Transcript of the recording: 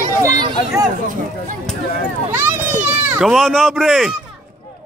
Come on, Aubrey.